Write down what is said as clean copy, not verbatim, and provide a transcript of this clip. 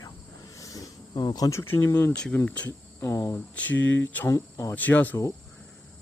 건축주님은 지금 지하수.